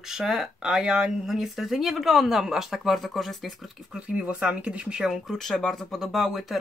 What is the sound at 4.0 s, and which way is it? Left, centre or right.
Speech, right.